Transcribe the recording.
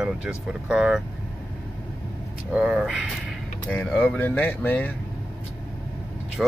Just for the car. And other than that, man,